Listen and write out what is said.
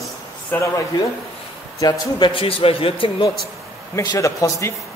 Set up right here. There are two batteries right here. Take note, make sure the positive.